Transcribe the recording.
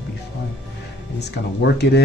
Be fine. And he's gonna work it in.